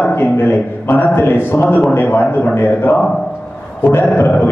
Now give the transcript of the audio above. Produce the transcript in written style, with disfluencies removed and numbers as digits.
வாக்கியங்களை மனத்திலே சுமந்து கொண்டே வாழ்ந்து கொண்டே இருக்கிறோம். உடன்பிறப்பு.